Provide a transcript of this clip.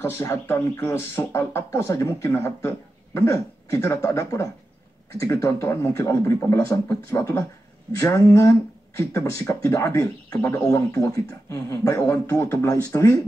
Kesihatan ke, soal apa saja, mungkin harta benda. Kita dah tak ada apa dah. Ketika tuan-tuan, mungkin Allah beri pembalasan. Sebab itulah jangan kita bersikap tidak adil kepada orang tua kita. Baik orang tua tu belah isteri.